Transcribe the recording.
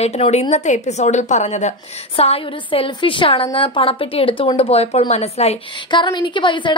ഏട്ടനോട് ഇന്നത്തെ എപ്പിസോഡിൽ പറഞ്ഞത്. സായി ഒരു സെൽഫിഷ് ആണെന്ന് പണപ്പെട്ടി എടുത്തുകൊണ്ട് പോയപ്പോൾ മനസ്സിലായി. കാരണം എനിക്ക് പൈസയുടെ